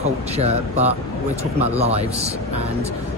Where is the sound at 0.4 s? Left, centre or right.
Centre.